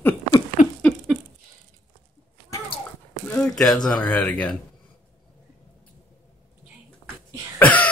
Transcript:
The cat's on her head again.